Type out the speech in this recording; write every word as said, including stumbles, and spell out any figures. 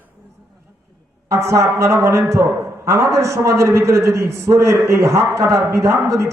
আচ্ছা, আপনারা বলেন তো, আমাদের সমাজের ভিতরে যদি চোরের এই হাত কাটার বিধান যদি